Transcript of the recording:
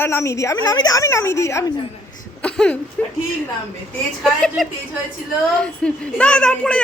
নামিয়ে দিই, আমি নামিয়ে দিই, আমি নামিয়ে দিই, আমি ঠিক নামবে। তেজ কায়ের জন্য তেজ হয়েছিল। না না, পড়ে।